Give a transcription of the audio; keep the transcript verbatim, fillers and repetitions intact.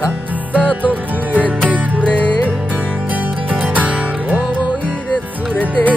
さっさと消えてくれ。思い出連れて。